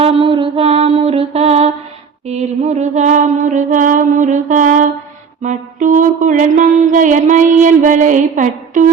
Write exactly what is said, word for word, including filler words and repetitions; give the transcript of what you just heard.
முருகா முருகா வேல் முருகா முருகா முருகா. மட்டூர் குழல் மங்கையர் மையல் வளை பட்டூர்.